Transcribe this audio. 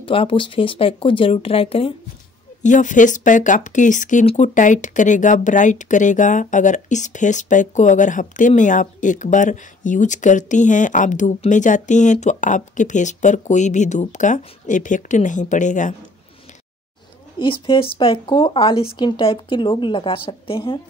तो आप उस फेस पैक को ज़रूर ट्राई करें। यह फेस पैक आपकी स्किन को टाइट करेगा, ब्राइट करेगा। अगर इस फेस पैक को अगर हफ्ते में आप एक बार यूज करती हैं, आप धूप में जाती हैं, तो आपके फेस पर कोई भी धूप का इफेक्ट नहीं पड़ेगा। इस फेस पैक को all skin type के लोग लगा सकते हैं।